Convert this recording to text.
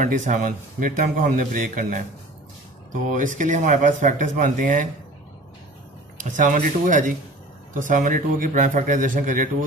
27 mid term को हमने break करना है, तो इसके लिए हमारे पास फैक्टर्स बनते हैं। 72 है जी, तो 72 की प्राइम फैक्टराइजेशन करिए, 2।